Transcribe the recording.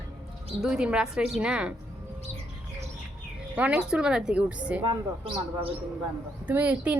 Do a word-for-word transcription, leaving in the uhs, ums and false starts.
দুই তিনবার আশ্রয়ছি না, অনেক চুল মাথার থেকে উঠছে। বান্ধ তোমার বাবে তুমি বান্ধ। তুমি তিন।